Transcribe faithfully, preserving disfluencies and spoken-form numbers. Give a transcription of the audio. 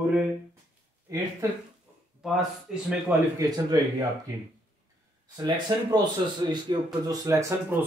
और eighth pass इसमें qualification रहेगी आपकी। सिलेक्शन प्रोसेस, इसके ऊपर जो सिलेक्शन प्रोसेस।